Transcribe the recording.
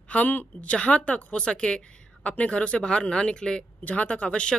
हम जहाँ तक हो सके अपने घरों से बाहर ना निकले, जहाँ तक आवश्यक।